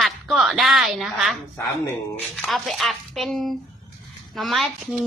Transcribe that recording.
ผัดก็ได้นะคะ 31 เอาไปอัดเป็น หน่อไม้